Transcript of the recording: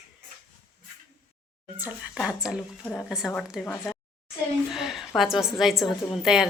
चला, आता हात चालू बघा कसा वाटतोय माझा. 5 वाजता जायचं होतं म्हणून तयार.